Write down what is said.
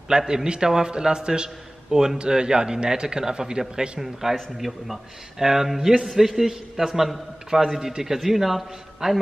Bleibt eben nicht dauerhaft elastisch und ja, die Nähte können einfach wieder brechen, reißen, wie auch immer. Hier ist es wichtig, dass man quasi die Dekasyl-Naht einmal